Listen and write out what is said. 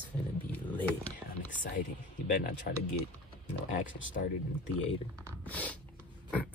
It's gonna be lit. I'm excited. You better not try to get no action started in the theater.